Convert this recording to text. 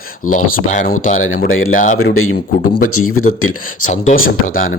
അല്ലാഹു സുബ്ഹാനഹു വ തആല നമ്മുടെ എല്ലാവരുടെയും കുടുംബ ജീവിതത്തിൽ സന്തോഷം പ്രദാനം.